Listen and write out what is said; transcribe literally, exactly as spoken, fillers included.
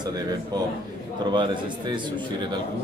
Deve un po' trovare se stesso, uscire dal